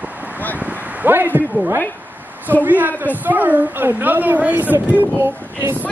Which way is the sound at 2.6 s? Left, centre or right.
Right.